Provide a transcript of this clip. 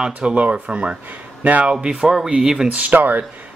To lower firmware. Now, before we even start,